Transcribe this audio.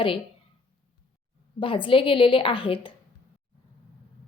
भाजले गेलेले आहेत.